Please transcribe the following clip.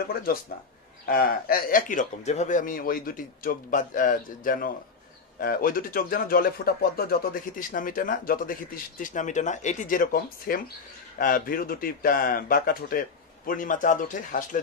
পরে জ্যোৎস্না। একই রকম যেভাবে আমি ওই দুটি চোখ যেন, ওই দুটি চোখ যেন জলে ফোটা পদ্ম, যত দেখি তৃষ্ণা মিটে না, যত দেখি তৃষ্ণা মিটে না, এটি যেরকম সেম, ভীরু দুটি বাঁকা ঠোঁটে পূর্ণিমা চাঁদ ওঠে, হাসলে।